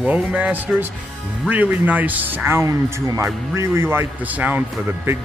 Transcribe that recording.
Flowmasters. Really nice sound to them. I really like the sound for the big